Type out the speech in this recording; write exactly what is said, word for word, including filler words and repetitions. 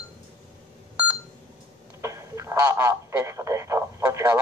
あ、あ、テストテスト。こちらは。